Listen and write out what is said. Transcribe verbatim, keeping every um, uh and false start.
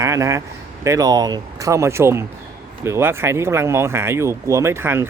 นะฮะได้ลองเข้ามาชม หรือว่าใครที่กำลังมองหาอยู่กลัวไม่ทัน